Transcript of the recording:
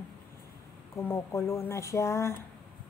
Kumukulo na siya.